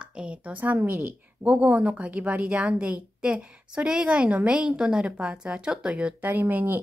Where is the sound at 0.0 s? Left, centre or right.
Centre.